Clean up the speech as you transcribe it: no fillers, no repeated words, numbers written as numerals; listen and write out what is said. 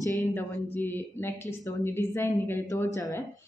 ಚೈನ್ದ ಒಂಜಿ ನೆಕ್ಲೆಸ್ದ ಒಂಜಿ ಡಿಸೈನ್ ನಿಗಲಿ ತೋಜವೆ.